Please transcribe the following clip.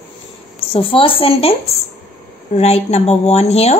So first sentence, write number 1 here.